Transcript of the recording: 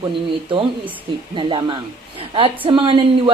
Po ninyo itong i-skip na lamang. At sa mga naniniwala